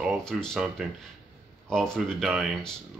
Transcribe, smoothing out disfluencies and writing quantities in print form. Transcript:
All through something, all through the dying.